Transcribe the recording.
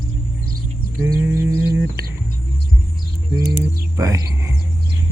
ปื๊ด ปื๊ดไป